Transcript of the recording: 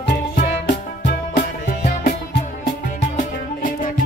শ্যাম তোমারে আমি নয়নে নয়নে রাখি।